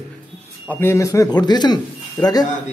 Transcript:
আপনি এই মেশিনে ভোট দিয়েছেন এর আগে?